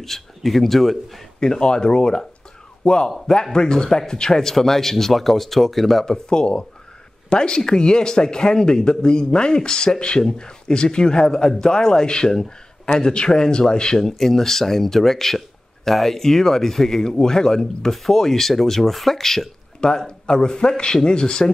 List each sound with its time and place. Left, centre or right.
0.0 s speech: centre
1.4 s a man's voice: left
4.3 s speech: centre
6.0 s speech: left
13.9 s speech: centre
17.9 s speech: centre
20.1 s speech: left